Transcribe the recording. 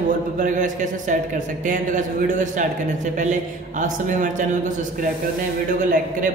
Wallpaper guys कैसे set कर सकते हैं। तो गाइस वीडियो को स्टार्ट करने से पहले आप सभी हमारे चैनल को सब्सक्राइब कर दें, वीडियो को लाइक करें।